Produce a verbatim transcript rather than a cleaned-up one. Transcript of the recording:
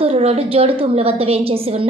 Road జోడుతూముల వద్ద వేంచేసి ఉన్న.